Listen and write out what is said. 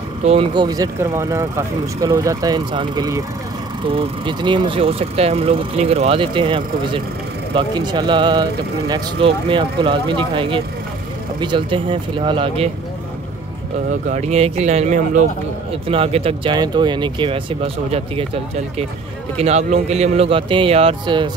तो उनको विज़िट करवाना काफ़ी मुश्किल हो जाता है इंसान के लिए। तो जितनी हमसे हो सकता है हम लोग उतनी करवा देते हैं आपको विज़िट। बाकी इंशाल्लाह अपने नेक्स्ट व्लॉग में आपको लाजमी दिखाएंगे। अभी चलते हैं फ़िलहाल आगे। गाड़ियाँ एक ही लाइन में, हम लोग इतना आगे तक जाएं तो यानी कि वैसे बस हो जाती है चल चल के, लेकिन आप लोगों के लिए हम लोग आते हैं यार।